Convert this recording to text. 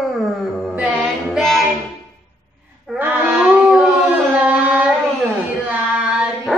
Beng beng. Ayo lari lari.